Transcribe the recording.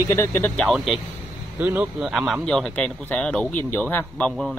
Cái đít chậu anh chị, tưới nước ẩm ẩm vô thì cây nó cũng sẽ đủ cái dinh dưỡng ha. Bông của